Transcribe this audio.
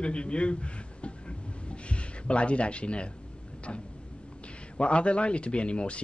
If you knew. Well, I did actually know. But, well, are there likely to be any more